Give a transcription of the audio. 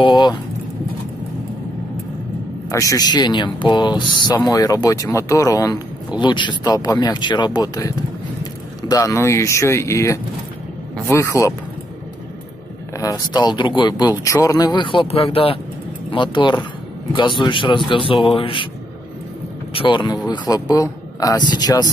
По ощущениям, по самой работе мотора он лучше стал, помягче работает. Да, ну и еще и выхлоп стал другой. Был черный выхлоп, когда мотор газуешь, разгазовываешь. Черный выхлоп был, а сейчас